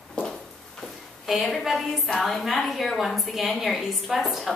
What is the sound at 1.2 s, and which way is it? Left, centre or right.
A woman's voice, centre.